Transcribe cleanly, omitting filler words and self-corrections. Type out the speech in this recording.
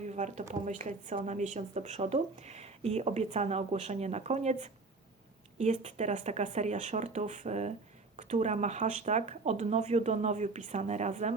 Warto pomyśleć, co na miesiąc do przodu. I obiecane ogłoszenie na koniec. Jest teraz taka seria shortów, która ma hashtag od nowiu do nowiu pisane razem.